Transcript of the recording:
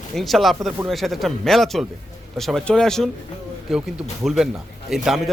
ইনশাল্লাহ আপনাদের পূর্ণিমার সাথে একটা মেলা চলবে। তো সবাই চলে আসুন, কেউ কিন্তু ভুলবেন না এই দামি।